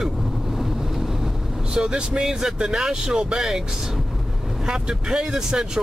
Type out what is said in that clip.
So this means that the national banks have to pay the central